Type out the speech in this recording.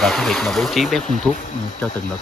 Và cái việc mà bố trí bé phun thuốc cho từng loại.